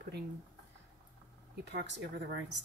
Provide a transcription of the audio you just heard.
Putting epoxy over the rhinestones.